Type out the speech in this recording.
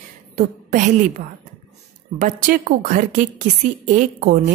तो पहली बात, बच्चे को घर के किसी एक कोने।